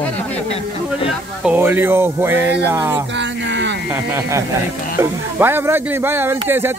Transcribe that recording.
Julio Juela. Vaya, Franklin, vaya a ver si se